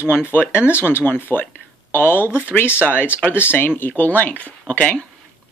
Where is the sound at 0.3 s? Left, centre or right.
Left.